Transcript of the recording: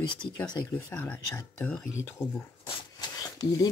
Le sticker avec le phare là, j'adore, il est trop beau. Il est